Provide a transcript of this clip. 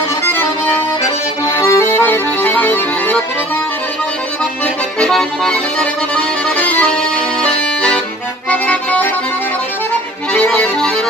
(no speech)